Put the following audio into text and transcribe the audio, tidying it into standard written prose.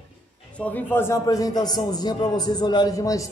Só vim fazer uma apresentaçãozinha para vocês olharem de mais